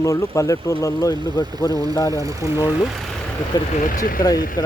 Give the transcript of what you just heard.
వాళ్ళు పల్లెటూళ్ళల్లో ఇల్లు కట్టుకొని ఉండాలి అనుకున్నోళ్ళు ఇక్కడికి వచ్చి ఇక్కడ.